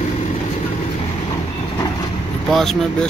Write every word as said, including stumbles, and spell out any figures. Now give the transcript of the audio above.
पास में।